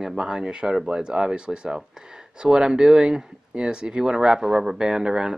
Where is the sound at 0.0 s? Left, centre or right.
Centre.